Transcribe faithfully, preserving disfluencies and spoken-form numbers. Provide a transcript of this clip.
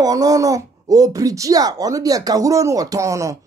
Ɔno no ɔpirikyi a, ɔno deɛ kahuro no ɔtɔn no.